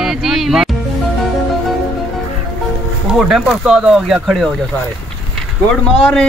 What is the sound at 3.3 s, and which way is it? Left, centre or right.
Speech, centre.